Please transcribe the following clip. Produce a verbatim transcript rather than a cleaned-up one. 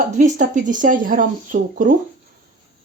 двісті п'ятдесят грам цукру.